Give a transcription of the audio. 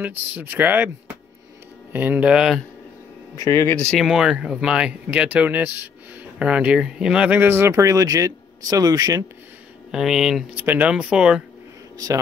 Subscribe, and I'm sure you'll get to see more of my ghetto-ness around here. Even though I think this is a pretty legit solution. I mean, it's been done before, so.